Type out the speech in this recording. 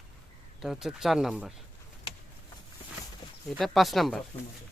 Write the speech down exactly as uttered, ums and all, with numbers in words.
এটা হচ্ছে চার নাম্বার, এটা পাঁচ নাম্বার।